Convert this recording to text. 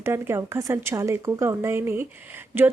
అవకాశాలు చాలా ఎక్కువగా ఉన్నాయని.